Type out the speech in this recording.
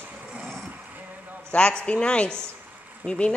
Sax, be nice. You be nice.